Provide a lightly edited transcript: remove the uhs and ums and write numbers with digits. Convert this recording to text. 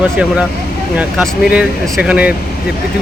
পাশাপাশি আমরা কাশ্মীরের সেখানে যে পৃথিবীর।